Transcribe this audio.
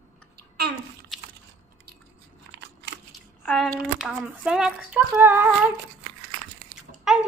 M. And comes the next chocolate. And